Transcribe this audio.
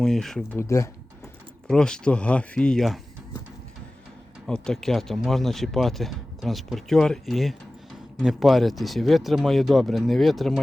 Що буде просто гафія. От таке то можна чіпати транспортер і не паритися. Витримає добре, не витримає.